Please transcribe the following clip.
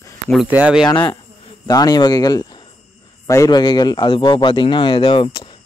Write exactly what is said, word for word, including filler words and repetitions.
உங்களுக்கு தேவையான தானிய வகைகள், பயிர் வகைகள், அது போக பார்த்திங்கன்னா ஏதோ.